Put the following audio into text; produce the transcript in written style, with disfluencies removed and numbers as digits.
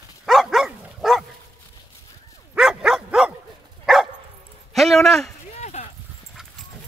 Hey, Luna.